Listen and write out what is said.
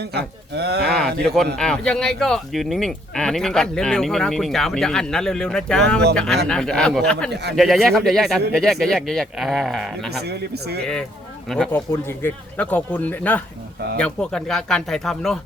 ทีละคนอ้าว ยังไงก็ ยืนนิ่งๆนิ่งๆก่อน เร็วๆเข้านะคุณจ๋ามันจะอั้นนะเร็วๆนะจ๊ะมันจะอั้นนะ มันจะอั้นบ่อย่าแยกครับอย่าแยกกันอย่าแยกอย่าแยกอย่าแยกนะครับ ซื้อรีบไปซื้อ โอเค นะครับ โอ้ขอบคุณจริงๆแล้วขอบคุณนะอย่างพวกการถ่ายทำเนาะ